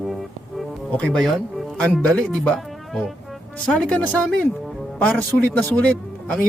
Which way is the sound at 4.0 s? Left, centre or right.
Left.